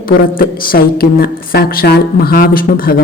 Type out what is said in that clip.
പുറത്ത് ശയിക്കുന്ന സാക്ഷാൽ മഹാവിഷ്ണു.